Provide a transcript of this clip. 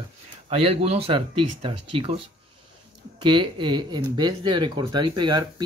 Hay algunos artistas, chicos, que en vez de recortar y pegar,